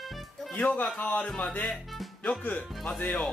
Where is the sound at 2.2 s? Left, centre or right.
Left.